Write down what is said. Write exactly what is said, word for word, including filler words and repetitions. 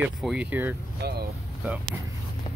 Gift for you here. Uh-oh. So.